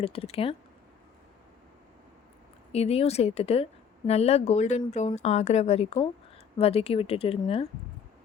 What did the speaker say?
எடுத்திருக்கேன். இதையும் சேர்த்துட்டு நல்லா கோல்டன் ப்ரௌன் ஆகிற வரைக்கும் வதக்கி விட்டுட்டு இருங்க.